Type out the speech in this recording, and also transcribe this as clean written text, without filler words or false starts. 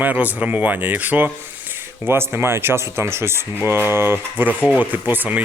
Розграмування. Якщо у вас немає часу там щось вираховувати по самій.